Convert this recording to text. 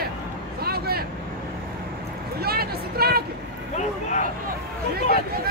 Saugai! Su juo nesitraukit!